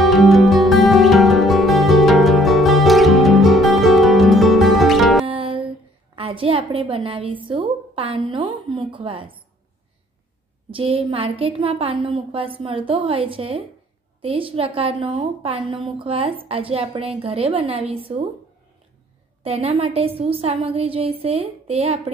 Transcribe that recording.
આજે આપણે બનાવીશું પાનનો મુખવાસ. જે માર્કેટમાં પાનનો મુખવાસ મળતો હોય છે તે જ પ્રકારનો પાનનો મુખવાસ આજે આપણે ઘરે બનાવીશું. તેના માટે શું સામગ્રી જોઈશે તે આપણે